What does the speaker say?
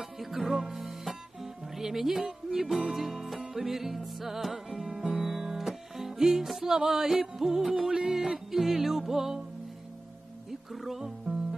и кровь. Времени не будет помириться. И слова, и пули, и любовь, и кровь.